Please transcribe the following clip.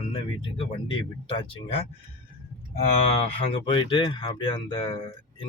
அண்ணன் வீட்டுக்கு வண்டியை விட்டாச்சுங்க. அங்கே போயிட்டு அப்படியே அந்த.